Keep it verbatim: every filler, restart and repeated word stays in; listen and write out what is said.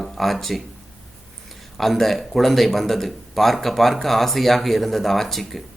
ஆச்சி. அந்த குழந்தை வந்தது. பார்க்க பார்க்க ஆசையாக இருந்தது ஆச்சிக்கு.